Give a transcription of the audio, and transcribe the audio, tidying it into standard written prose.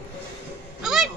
I like